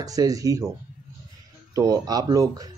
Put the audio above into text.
Success ही हो। तो आप लोग।